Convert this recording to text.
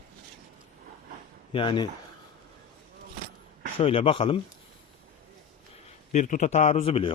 Yani şöyle bakalım. Bir tuta taarruzu bile yok.